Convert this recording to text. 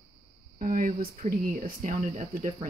I was pretty astounded at the difference.